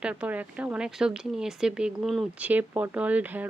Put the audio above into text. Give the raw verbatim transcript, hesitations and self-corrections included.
একটার পর একটা অনেক সবজি নিয়ে এসছে, বেগুন, উচ্ছে, পটল, ঢ্যাঁড়স।